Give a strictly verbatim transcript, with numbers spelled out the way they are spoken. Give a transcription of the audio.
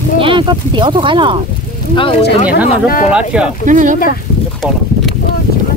Nha, có tiểu thôi cái lò. Ờ, nó nó rất bỏ lá chưa? Nó nó rất bỏ. Bỏ.